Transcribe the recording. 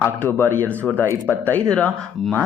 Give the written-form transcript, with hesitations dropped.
October 2025ರ.